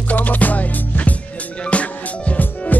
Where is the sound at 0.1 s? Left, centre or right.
Left.